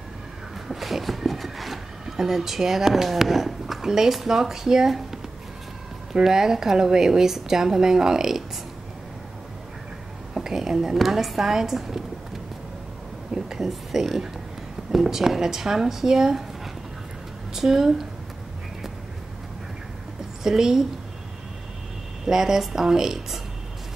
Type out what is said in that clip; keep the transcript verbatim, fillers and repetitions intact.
Okay, and then check the lace lock here, black colorway with Jumpman on it. Okay, and another side, you can see, and check the time here, two, three letters on it.